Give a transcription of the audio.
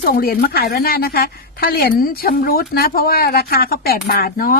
ส่งเหรียญมาขายป้านาถนะคะ ถ้าเหรียญชำรุดนะ เพราะว่าราคาเขา8 บาทเนาะ